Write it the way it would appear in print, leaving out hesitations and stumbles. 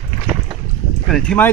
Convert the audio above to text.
手前。